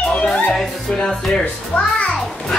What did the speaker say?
All done, guys. Let's go downstairs. Why?